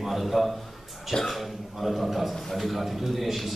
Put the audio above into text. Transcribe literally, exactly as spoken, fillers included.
Arăta ceea ce am arătat astăzi, adică atitudine și.